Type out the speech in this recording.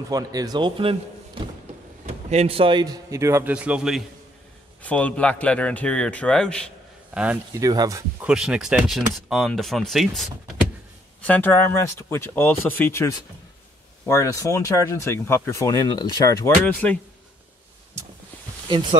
One is opening. Inside you do have this lovely full black leather interior throughout, and you do have cushion extensions on the front seats. Center armrest, which also features wireless phone charging, so you can pop your phone in and it'll charge wirelessly. Inside.